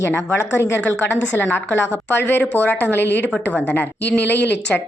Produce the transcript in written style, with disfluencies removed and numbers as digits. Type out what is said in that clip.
என வழக்கறிஞர்கள் கடந்த சில நாட்களாக பல்வேறு போராட்டங்களில் ஈடுபட்டு வந்தனர். இந்நிலையில் இச்சட்டம்